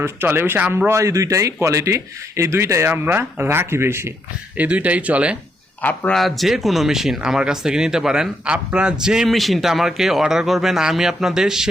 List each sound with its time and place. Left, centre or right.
0.0 s speech: right
0.9 s speech: right
4.5 s speech: right
5.8 s speech: left
6.1 s speech: centre
9.3 s speech: centre